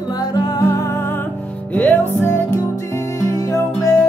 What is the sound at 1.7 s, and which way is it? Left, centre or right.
Music, centre.